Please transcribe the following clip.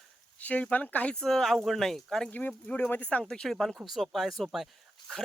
शेळीपालन काहीच अवघड नाही, कारण की मी व्हिडिओमध्ये सांगतो की शेळीपालन खूप सोपं आहे, सोपं आहे. खरं.